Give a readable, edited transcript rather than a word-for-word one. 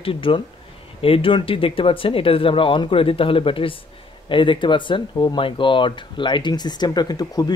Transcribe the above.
একটি ড্রোন। এই ড্রোনটি দেখতে পাচ্ছেন, এটা যদি আমরা অন করে দিই তাহলে ব্যাটারি, এই দেখতে পাচ্ছেন, ও মাই গড, লাইটিং সিস্টেমটা কিন্তু খুবই।